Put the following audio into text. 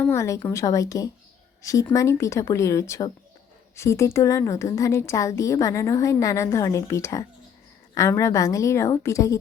আসসালামু আলাইকুম সবাইকে। শীত মানে পিঠাপুলির উৎসব। শীতের তোলা নতুন ধানের চাল দিয়ে বানানো হয় নানান ধরনের পিঠা। আমরা বাঙালিরাও পিঠা খেতে।